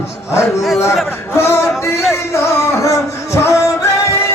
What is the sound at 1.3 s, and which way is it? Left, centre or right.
Music, left.